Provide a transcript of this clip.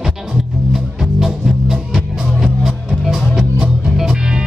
(no speech)